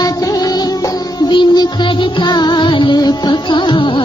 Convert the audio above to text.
बिन करताल पका।